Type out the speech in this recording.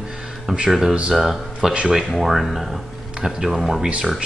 I'm sure those fluctuate more and have to do a little more research.